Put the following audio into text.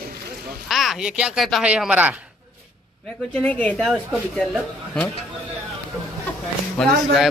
हाँ, ये क्या कहता है हमारा? मैं कुछ नहीं कहता, उसको विचार लो। हाँ? मनीष भाई।